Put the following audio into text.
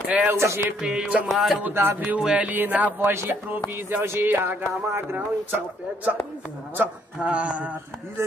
É o GP e o mano WL na voz de improviso, é o GH Magrão, então pega a visão. Ah.